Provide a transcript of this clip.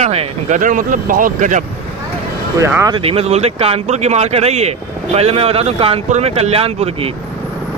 है। गदड़ मतलब बहुत गजब। तो यहाँ से धीमे से बोलते कानपुर की मार्केट है ये। पहले मैं बता दूँ, कानपुर में कल्याणपुर की।